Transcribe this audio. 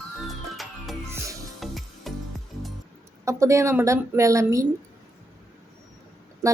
അപ്പോൾ ദേ നമ്മുടെ വെളമീൻ.